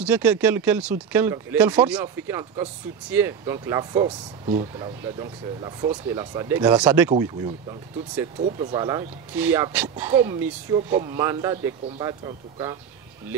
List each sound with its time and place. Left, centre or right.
0.0 s speech: centre
8.4 s speech: centre
8.7 s speech: centre